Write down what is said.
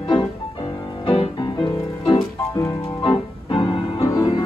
(no speech)